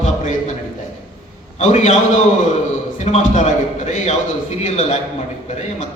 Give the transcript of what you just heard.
ಪ್ರಯತ್ನ ನಡೀತಾ ಇದೆ. ಅವ್ರಿಗೆ ಯಾವುದೋ ಸಿನಿಮಾ ಸ್ಟಾರ್ ಆಗಿರ್ತಾರೆ, ಯಾವುದೋ ಸೀರಿಯಲಲ್ಲಿ ಆ್ಯಕ್ಟ್ ಮಾಡಿರ್ತಾರೆ ಮತ್ತು.